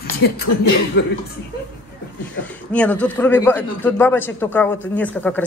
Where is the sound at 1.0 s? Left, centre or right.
Left.